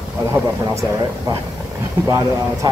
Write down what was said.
I hope I pronounced that right. By the